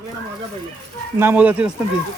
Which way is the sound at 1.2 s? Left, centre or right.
Centre.